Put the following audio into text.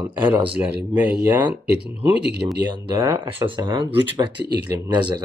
Əraziləri müəyyən edin. Humid iqlim deyəndə əsasən rütubətli iqlim nəzərdə